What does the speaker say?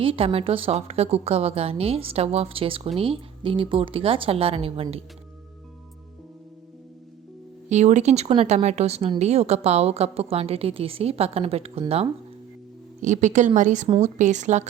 Tomato సాఫ్ట్గా cook అవ్వగానే stove off చేసుకుని దీన్ని పూర్తిగా చల్లారనివ్వండి. ఈ ఉడికించుకున్న టమాటోస్ నుండి ఒక పావు కప్పు క్వాంటిటీ తీసి పక్కన పెట్టుకుందాం. ఈ పికిల్ మరీ స్మూత్ పేస్ట్లా.